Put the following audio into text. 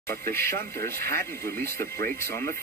But the shunters hadn't released the brakes on the